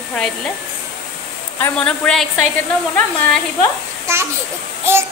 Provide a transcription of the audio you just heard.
ভৰাই দিলে। আৰু মনত পূৰা এক্সাইটেড ন মনা, মা আহিব।